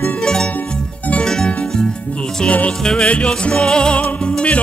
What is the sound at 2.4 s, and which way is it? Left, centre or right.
Music, left.